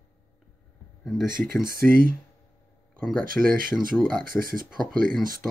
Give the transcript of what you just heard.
And as you can see, congratulations, root access is properly installed.